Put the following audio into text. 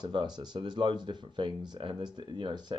versa. So there's loads of different things, and there's, you know,